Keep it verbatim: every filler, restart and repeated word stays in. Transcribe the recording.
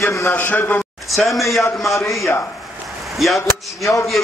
Naszego. Chcemy jak Maryja, jak uczniowie.